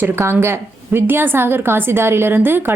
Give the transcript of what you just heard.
இருக்காங்க. வித்யாசாகர் காசிதாரிலிருந்து.